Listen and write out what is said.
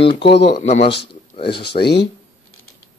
El codo nada más es hasta ahí.